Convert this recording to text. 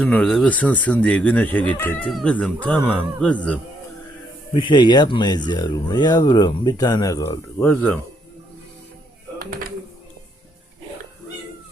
Orada ısınsın diye güneşe getirdim. Kızım tamam kızım. Bir şey yapmayız yavrum. Yavrum bir tane kaldı kızım.